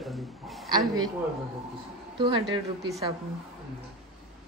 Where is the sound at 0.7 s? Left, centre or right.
Centre.